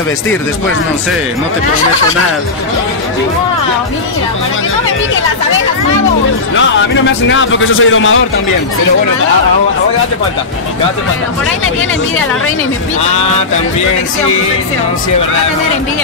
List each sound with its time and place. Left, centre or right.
7.2 s a man's voice: left